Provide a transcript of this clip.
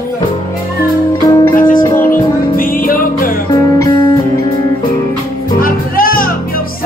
I just wanna be your girl. I love your.